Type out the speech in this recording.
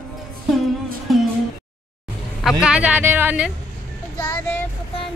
अब कहाँ जा रहे हैं रोनित? जा रहे हैं पता।